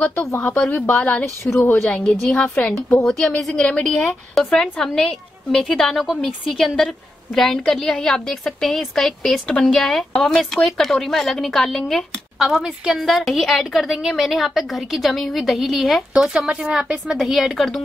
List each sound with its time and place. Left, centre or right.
0.5 s speech: left
3.0 s a woman's voice: centre
12.4 s a woman's voice: centre
16.1 s a woman's voice: centre